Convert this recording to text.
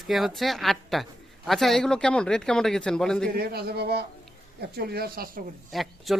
আজকে হচ্ছে 8টা। আচ্ছা, এগুলো কেমন রেট কেমন রেখেছেন বলেন দেখি। রেট আছে বাবা 41,700 করে।